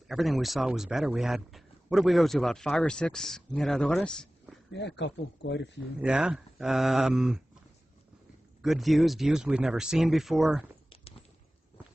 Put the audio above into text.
Everything we saw was better. We had, what did we go to, about 5 or 6 miradores? Yeah, a couple, quite a few. Yeah. Good views, views we've never seen before.